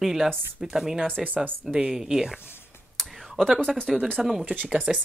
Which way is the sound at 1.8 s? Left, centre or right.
Centre.